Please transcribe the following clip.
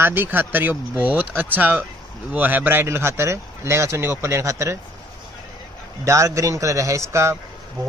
शादी खातर यो बहुत अच्छा वो है, ब्राइडल खातर, लहंगा चुन्नी के ऊपर लेने खातर। Dark green colour है इसका।